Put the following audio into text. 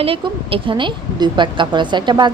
আলাইকুম। এখানে দুই পাট কাপড় আছে, একটা।